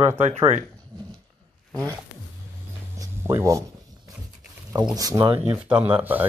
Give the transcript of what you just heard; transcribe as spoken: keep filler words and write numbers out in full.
Birthday treat. Hmm? What do you want? Oh, no, you've done that bag.